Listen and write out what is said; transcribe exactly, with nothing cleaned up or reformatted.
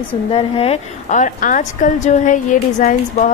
सुंदर है और आजकल जो है ये डिज़ाइंस बहुत।